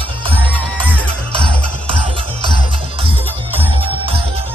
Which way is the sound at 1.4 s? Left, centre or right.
Centre.